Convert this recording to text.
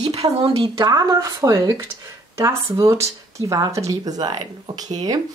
Die Person, die danach folgt, das wird die wahre Liebe sein. Okay.